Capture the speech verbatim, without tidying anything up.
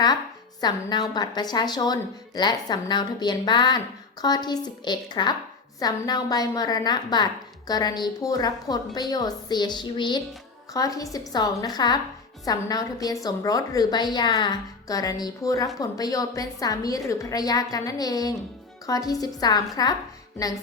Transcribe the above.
ครับสำเนาบัตรประชาชน และสำเนาทะเบียนบ้าน ข้อที่ สิบเอ็ด ครับ สำเนาใบมรณบัตร กรณีผู้รับผลประโยชน์เสียชีวิต ข้อที่ สิบสอง นะครับ สำเนาทะเบียนสมรสหรือใบหย่ากรณีผู้รับผลประโยชน์เป็นสามีหรือภรรยากันนั่นเอง ข้อที่ สิบสาม ครับ หนัง